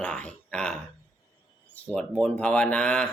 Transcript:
ลาย สวดมนต์ภาวนา